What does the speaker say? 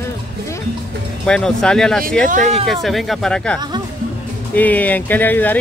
Bueno, sale a las 7 y que se venga para acá. Ajá. ¿Y en qué le ayudaría?